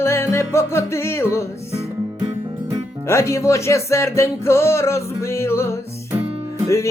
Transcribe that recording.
Зелене покотилось, а дівоче серденько розбилось.